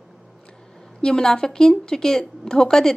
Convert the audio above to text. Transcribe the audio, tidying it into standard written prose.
ये मुनाफिकीन चूँकि धोखा देते।